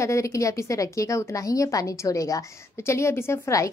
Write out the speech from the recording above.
ज़्यादा देर के लिए आप इसे रखिएगा उतना ही ये पानी छोड़ेगा। तो चलिए अब इसे फ्राई।